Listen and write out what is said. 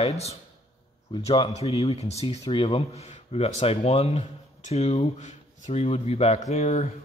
If we draw it in 3D, we can see three of them. We've got side 1, 2, 3 would be back there.